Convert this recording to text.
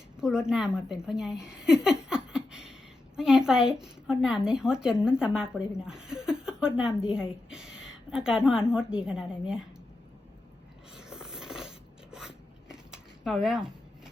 ผู้รดน้ำมันเป็นพ่อใหญ่ พ่อใหญ่ไฟรดน้ำนี่รดจนมันสมัครบ่เลยพี่น้อง รดน้ำดีให้ อากาศร้อนรดดีขนาดไหนเมีย เอาแล้ว